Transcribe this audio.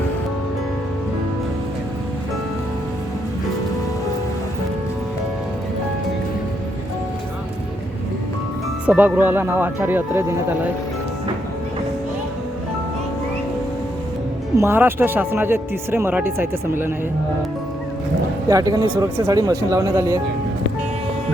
सभागृहाला नाव आचार्य अत्रे देण्यात आलं आहे. महाराष्ट्र शासनाचे तिसरे मराठी साहित्य संमेलन आहे. या ठिकाणी सुरक्षेसाठी मशीन लावण्यात आली आहे.